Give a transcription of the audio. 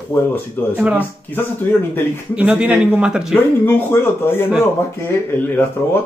Juegos y todo eso. Es verdad. Quizás estuvieron inteligentes. Y no tiene ningún Master Chief. No hay ningún juego todavía nuevo más que el Astrobot.